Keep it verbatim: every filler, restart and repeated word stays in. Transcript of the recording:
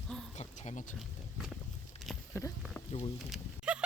각 잘 맞춰놨다. 그래? 요거 요거.